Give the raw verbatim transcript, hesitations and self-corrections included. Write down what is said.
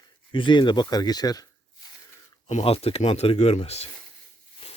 Yüzeyinde bakar geçer ama alttaki mantarı görmez.